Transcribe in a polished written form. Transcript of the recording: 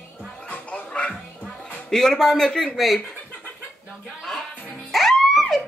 Are you gonna buy me a drink, babe? Hey!